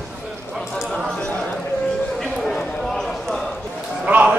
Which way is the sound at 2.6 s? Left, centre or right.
Centre.